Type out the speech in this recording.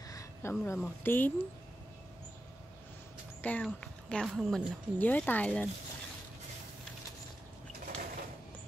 Xong rồi màu tím. Cao, cao hơn mình giới tay lên.